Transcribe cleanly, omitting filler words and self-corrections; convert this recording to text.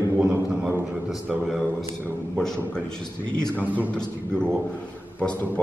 Полигонов к нам оружие доставлялось в большом количестве, и из конструкторских бюро поступало.